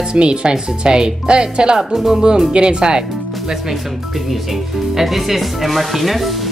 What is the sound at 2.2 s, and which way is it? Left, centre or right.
Speech, centre.